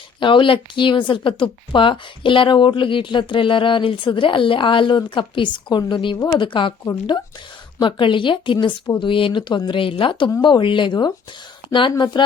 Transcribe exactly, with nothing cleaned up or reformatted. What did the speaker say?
ಅವಲಕ್ಕಿ, ಒಂದು ಸ್ವಲ್ಪ ತುಪ್ಪ, ಎಲ್ಲಾರ ಹೋಟ್ಲು ಗೀಟ್ಲ ಹತ್ರ ಎಲ್ಲಾರ ನಿಲ್ಸಿದ್ರೆ ಅಲ್ಲೇ ಹಾಲು ಒಂದು ಕಪ್ ಇಸ್ಕೊಂಡು ನೀವು ಅದಕ್ಕೆ ಹಾಕ್ಕೊಂಡು ಮಕ್ಕಳಿಗೆ ತಿನ್ನಿಸ್ಬೋದು, ಏನು ತೊಂದರೆ ಇಲ್ಲ, ತುಂಬ ಒಳ್ಳೆಯದು. ನಾನು ಮಾತ್ರ.